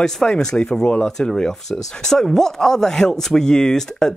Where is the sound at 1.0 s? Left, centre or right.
Centre.